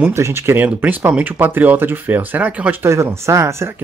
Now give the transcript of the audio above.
Muita gente querendo, principalmente o Patriota de Ferro. Será que a Hot Toys vai lançar? Será que